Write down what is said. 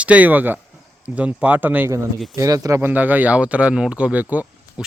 ಇಷ್ಟೇ ಇವಾಗ ಇದೊಂದು ಪಾಠನೇ ಈಗ ನನಗೆ. ಕೆರೆ ಹತ್ರ ಬಂದಾಗ ಯಾವ ಥರ ನೋಡ್ಕೋಬೇಕು.